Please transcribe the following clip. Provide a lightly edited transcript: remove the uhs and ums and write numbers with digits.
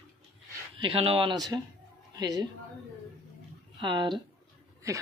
এখানেও ওয়ান আছে, এই যে। আর।